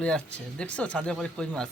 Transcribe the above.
যাচ্ছে, দেখছো ছাদের পরে কই মাছ।